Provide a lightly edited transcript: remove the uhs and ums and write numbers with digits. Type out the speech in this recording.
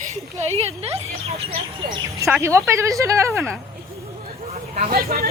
সাকিবও পেছে পেছে চলে গেল কেন?